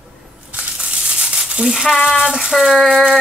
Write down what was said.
We have her.